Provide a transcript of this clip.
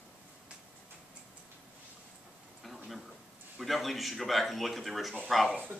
I don't remember. We definitely should go back and look at the original problem.